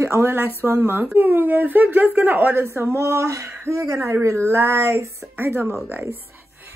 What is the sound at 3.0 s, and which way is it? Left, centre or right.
Speech, right.